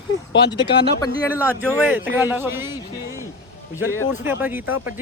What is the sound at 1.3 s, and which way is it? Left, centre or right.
A man's voice, centre.